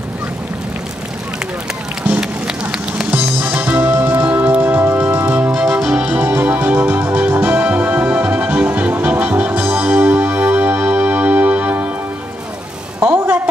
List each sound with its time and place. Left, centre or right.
2.0 s music: centre
3.1 s music: right
5.5 s organ: centre
6.0 s music: centre
13.0 s vehicle: right